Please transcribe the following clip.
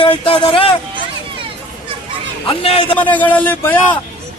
ಹೇಳ್ತಾ ಇದ್ದಾರೆ. ಅನ್ಯಾಯದ ಮನೆಗಳಲ್ಲಿ ಭಯ.